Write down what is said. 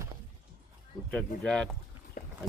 Uttar Gujarat.